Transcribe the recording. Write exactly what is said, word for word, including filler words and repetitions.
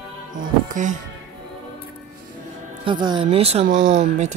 Ok. Sada je misija, moramo biti.